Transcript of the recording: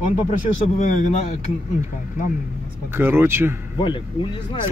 Он попросил, чтобы вы к нам нас. Короче, Валик, он не знает.